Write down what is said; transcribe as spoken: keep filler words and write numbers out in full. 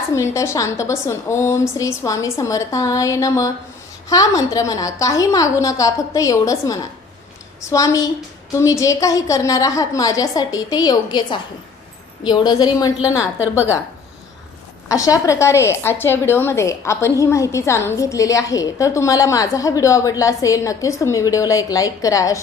मिनटं शांत बसून ओम श्री स्वामी समर्थाय नम हा मंत्र म्हणा. काही मागू नका, फक्त एवढंच म्हणा, स्वामी तुम्ही जे काही करणार आहात माझ्यासाठी ते योग्यच आहे. एवढं जरी म्हटलं ना तर बघा, अशा प्रकारे आजच्या व्हिडिओमध्ये आपण ही माहिती जाणून घेतलेली आहे. तर तुम्हाला माझा हा व्हिडिओ आवडला असेल, नक्कीच तुम्ही व्हिडिओला एक लाईक करा.